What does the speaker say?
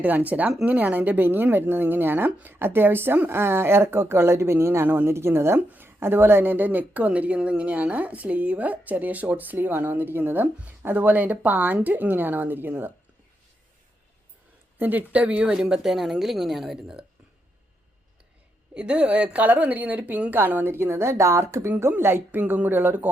കാണിച്ചു തരാം. ഇങ്ങനെയാണ് അതിന്റെ ബനിയൻ വരുന്നത്. ഇങ്ങനെയാണ്. അത്യാവശ്യം ഇറക്കമൊക്കെ ഉള്ള ഒരു ബനിയനാണ് വന്നിരിക്കുന്നത്. അതുപോലെ തന്നെ അതിന്റെ നെക്ക് വന്നിരിക്കുന്നത് ഇങ്ങനെയാണ്. സ്ലീവ് ചെറിയ ഷോർട്ട് സ്ലീവാണ് വന്നിരിക്കുന്നത്. അതുപോലെ അതിന്റെ പാൻറ്റ് ഇങ്ങനെയാണ് വന്നിരിക്കുന്നത്. ഇതിന്റെ ഇട്ട വ്യൂ വരുമ്പോഴത്തേനാണെങ്കിൽ ഇങ്ങനെയാണ് വരുന്നത്. ഇത് കളർ വന്നിരിക്കുന്ന ഒരു പിങ്ക് ആണ് വന്നിരിക്കുന്നത്. ഡാർക്ക് പിങ്കും ലൈറ്റ് പിങ്കും കൂടിയുള്ള ഒരു.